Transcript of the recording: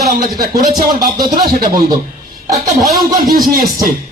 আমরা যেটা করেছে আমার বাপদাদারা সেটা বৈধ। একটা ভয়ঙ্কর জিনিস নিয়ে এসছে।